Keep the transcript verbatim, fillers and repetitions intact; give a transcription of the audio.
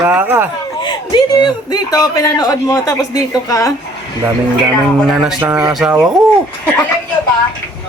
Ka. Dito, dito, pinanood mo, tapos dito ka. Daming daming nanas na asawa ko. Alam niyo ba,